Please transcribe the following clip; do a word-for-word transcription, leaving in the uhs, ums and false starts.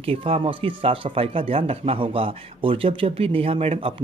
के farm house की साफ सफाई का ध्यान रखना होगा। और जब जब भी नेहा मैडम अपने।